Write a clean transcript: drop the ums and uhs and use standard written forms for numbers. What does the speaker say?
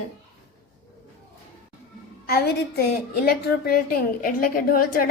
આવી રીતે ઇલેક્ટ્રોપ્લેટિંગ એટલે કે ઢોળ.